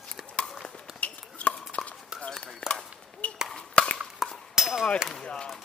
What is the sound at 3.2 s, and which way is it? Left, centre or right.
Chop, left.